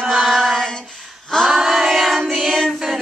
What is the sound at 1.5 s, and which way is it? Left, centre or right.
Music, centre.